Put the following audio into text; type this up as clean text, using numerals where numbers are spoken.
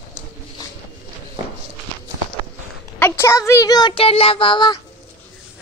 अच्छा वीडियो चल रहा है बाबा।